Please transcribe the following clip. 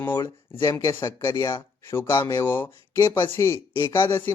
મૂળ જેમ કે શક્કરિયા, સૂકા મેવો કે પછી એકાદશી.